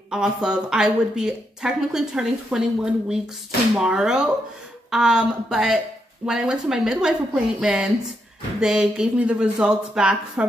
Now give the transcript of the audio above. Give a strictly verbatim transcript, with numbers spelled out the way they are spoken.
Off of, I would be technically turning twenty-one weeks tomorrow. Um, but when I went to my midwife appointment, they gave me the results back from